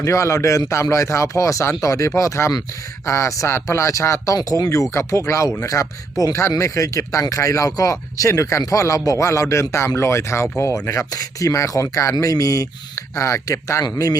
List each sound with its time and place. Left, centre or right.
0.0 s speech: left
4.4 s a man's voice: left